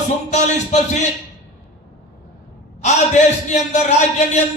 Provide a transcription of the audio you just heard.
47 પછી આ દેશની અંદર, રાજ્યની અંદર.